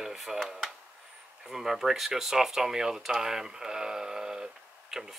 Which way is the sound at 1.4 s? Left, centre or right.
Centre.